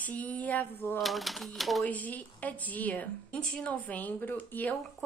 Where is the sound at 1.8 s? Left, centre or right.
Left.